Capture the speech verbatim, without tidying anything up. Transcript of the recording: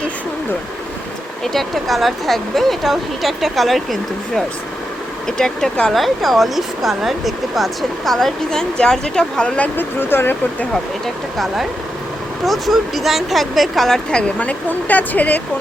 সুন্দর। এটা একটা কালার থাকবে, এটাও হিট একটা কালার কিন্তু ভিউয়ার্স। এটা একটা কালার, এটা অলিভ কালার দেখতে পাচ্ছেন। কালার ডিজাইন যার যেটা ভালো লাগবে দ্রুত অর্ডার করতে হবে। এটা একটা কালার, প্রচুর ডিজাইন থাকবে, কালার থাকবে, মানে কোনটা ছেড়ে কোন।